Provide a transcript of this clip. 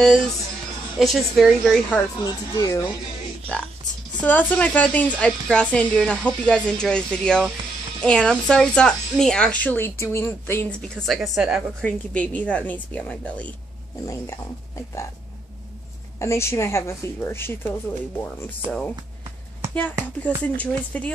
It's just very, very hard for me to do that. So that's my 5 things I procrastinate doing. I hope you guys enjoy this video. And I'm sorry it's not me actually doing things because, like I said, I have a cranky baby that needs to be on my belly and laying down like that. I think she might have a fever. She feels really warm. So, yeah, I hope you guys enjoy this video.